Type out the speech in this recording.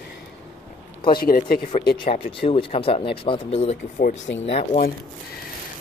Plus, you get a ticket for It Chapter 2, which comes out next month. I'm really looking forward to seeing that one.